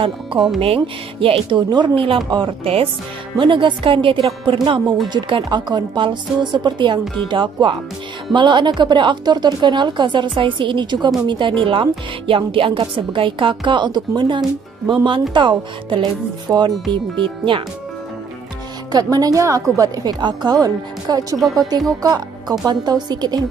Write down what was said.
Komeng iaitu Nur Nilam Ortez menegaskan dia tidak pernah mewujudkan akaun palsu seperti yang didakwa. Malah anak kepada aktor terkenal Kazar Saisi ini juga meminta Nilam yang dianggap sebagai kakak untuk memantau telefon bimbitnya. Kat mananya aku buat efek akaun? Kak, cuba kau tengok kak, kau pantau sikit.